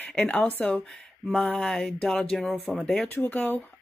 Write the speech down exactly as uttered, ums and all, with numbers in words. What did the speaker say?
And also my Dollar General from a day or two ago.